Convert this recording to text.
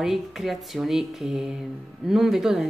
Creazioni che non vedo da